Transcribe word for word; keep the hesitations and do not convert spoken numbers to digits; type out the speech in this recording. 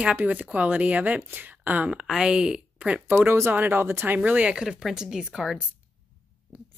Happy with the quality of it. Um, I print photos on it all the time. Really, I could have printed these cards.